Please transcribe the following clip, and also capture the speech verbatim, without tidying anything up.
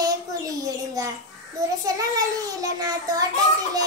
குழி எடுங்க. தூர செல்ல வழியில நான் தோட்டத்திலே.